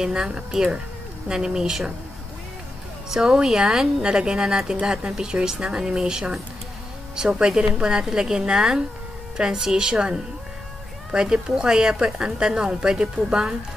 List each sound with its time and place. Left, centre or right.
0.0 s a woman's voice: centre
3.1 s a woman's voice: centre